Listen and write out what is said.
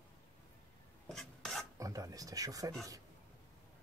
Und dann ist das schon fertig.